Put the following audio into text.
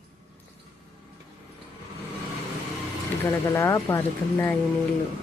గలగలా పారుతున్నాయి నీళ్ళు.